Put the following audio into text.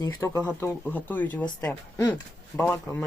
Їх тільки готують вести. Балакаю.